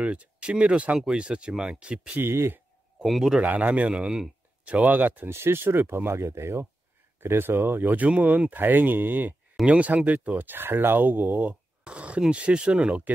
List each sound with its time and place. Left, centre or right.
0.0 s speech: centre
2.1 s speech: right
3.0 s a man's voice: centre
3.3 s speech: right
5.3 s speech: right; by 13.1 s centre